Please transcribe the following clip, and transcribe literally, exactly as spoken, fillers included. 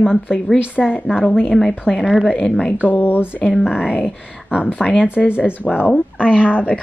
Monthly reset, not only in my planner, but in my goals, in my um, finances as well. I have a